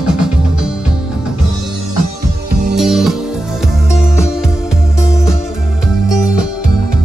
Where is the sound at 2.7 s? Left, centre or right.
Centre.